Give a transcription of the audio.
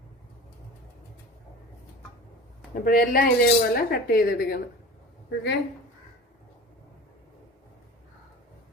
അപ്പോഴെല്ലാം ഇതേപോലെ കട്ട് ചെയ്തെടുക്കണം. ഓക്കെ.